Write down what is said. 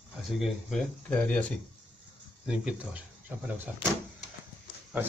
Así que, ¿ven? Quedaría así, limpito ya para usar.